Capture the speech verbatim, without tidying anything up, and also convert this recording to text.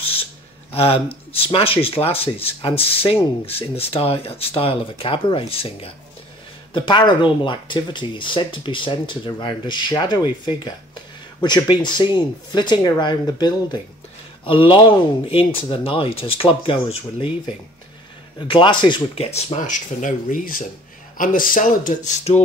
Um, smashes glasses and sings in the sty- style of a cabaret singer. The paranormal activity is said to be centred around a shadowy figure which had been seen flitting around the building along into the night as clubgoers were leaving. Glasses would get smashed for no reason, and the cellar door